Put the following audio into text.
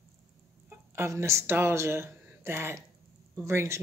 of nostalgia that brings